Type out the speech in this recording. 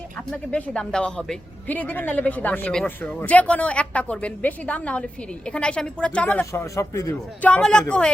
আপনাকে বেশি দাম দেওয়া হবে, ফ্রি দিবেন নাহলে বেশি দাম নেবেন, যে কোনো একটা করবেন, বেশি দাম না হলে ফ্রি। এখানে এসে আমি পুরো সবটি দিব, চমলক্ষ হয়ে।